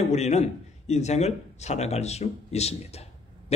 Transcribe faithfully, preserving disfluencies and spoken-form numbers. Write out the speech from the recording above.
우리는 인생을 살아갈 수 있습니다.